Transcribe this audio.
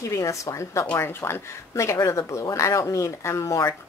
Keeping this one, the orange one. I'm gonna get rid of the blue one. I don't need a more.